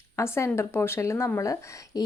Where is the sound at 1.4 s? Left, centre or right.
Left.